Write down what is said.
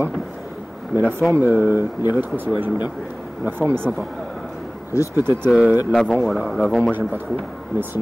Mais la forme, les rétros aussi, ouais, j'aime bien. La forme est sympa. Juste peut-être l'avant, voilà. L'avant, moi j'aime pas trop. Mais sinon.